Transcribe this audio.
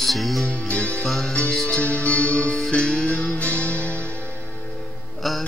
See if I still feel. I.